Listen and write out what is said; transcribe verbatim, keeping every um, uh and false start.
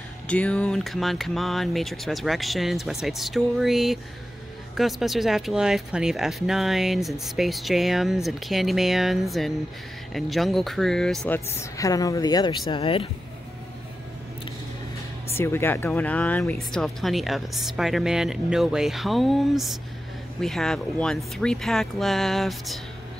Dune, Come On, Come On, Matrix Resurrections, West Side Story, Ghostbusters Afterlife, plenty of F nines and Space Jams and Candymans and, and Jungle Cruise. Let's head on over to the other side. See what we got going on. We still have plenty of Spider-Man No Way Homes. We have one three-pack left.